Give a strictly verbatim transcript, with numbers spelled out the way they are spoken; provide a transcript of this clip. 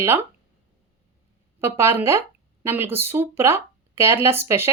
இப்போ பாருங்கள், நம்மளுக்கு சூப்பராக கேரளா ஸ்பெஷல்.